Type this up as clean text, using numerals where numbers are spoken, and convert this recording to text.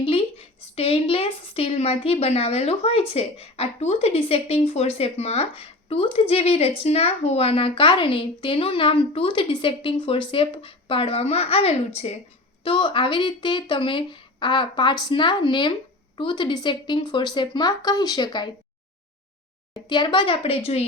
Stainless સ્ટીલમાંથી બનાવેલું હોય છે. આ ટૂથ ડિસેક્ટિંગ ફોર્સેપમાં ટૂથ જેવી રચના હોવાના કારણે તેનું નામ ટૂથ ડિસેક્ટિંગ ફોર્સેપ પાડવામાં આવેલું છે. તો આવી રીતે તમે આ પાર્ટ્સના નેમ ટૂથ ડિસેક્ટિંગ ફોર્સેપમાં કહી શકાય. ત્યારબાદ આપણે જોઈએ.